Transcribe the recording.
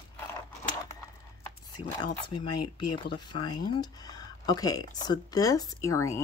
Let's see what else we might be able to find. Okay, so this earring.